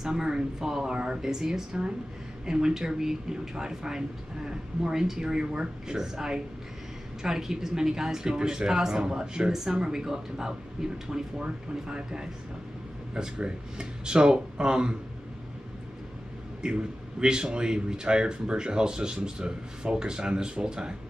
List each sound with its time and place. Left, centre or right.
0.0 s speech: centre
0.9 s speech: right
1.2 s speech: centre
16.6 s speech: right